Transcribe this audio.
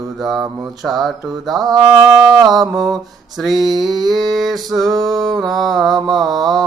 చాటుదాము చాటుదాము శ్రీ యేసు నామము.